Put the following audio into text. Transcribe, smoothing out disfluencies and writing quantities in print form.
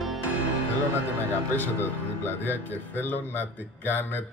Θέλω να την αγαπήσετε αυτή την πλατεία και θέλω να την κάνετε.